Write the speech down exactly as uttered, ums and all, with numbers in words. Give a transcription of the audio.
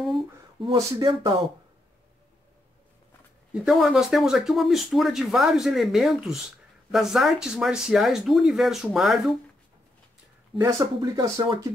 Um, um ocidental. Então nós temos aqui uma mistura de vários elementos das artes marciais do universo Marvel nessa publicação aqui.